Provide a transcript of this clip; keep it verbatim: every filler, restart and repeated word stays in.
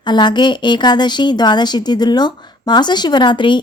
అలాగే ఏకాదశి, ద్వాదశి తిథుల్లో మాస శివరాత్రి.